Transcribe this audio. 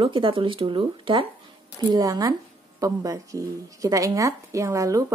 Kita tulis dulu, dan bilangan pembagi. Kita ingat yang lalu.